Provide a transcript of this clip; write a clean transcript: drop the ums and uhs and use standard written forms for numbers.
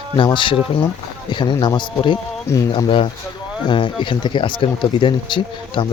নামাজ সেরে ফেললাম। এখানে নামাজ পড়ে আমরা এখান থেকে আজকের মতো বিদায় নিচ্ছি। তো আমরা।